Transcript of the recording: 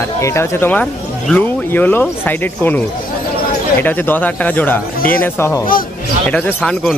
আর এটা হচ্ছে তোমার blue yellow sided conure, এটা হচ্ছে 10,000 টাকা জোড়া, ডিএনএ সহ। এটা হচ্ছে সান কনুর।